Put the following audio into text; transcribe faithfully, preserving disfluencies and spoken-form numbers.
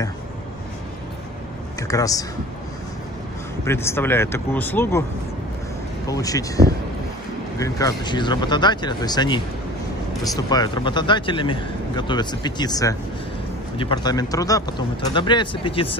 Как раз предоставляет такую услугу: получить грин-карту через работодателя. То есть они выступают работодателями, готовится петиция в департамент труда, потом это одобряется петиция.